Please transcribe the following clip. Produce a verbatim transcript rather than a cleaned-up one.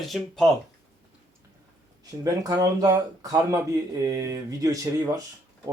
İçin Palm. Şimdi benim kanalımda karma bir e, video içeriği var.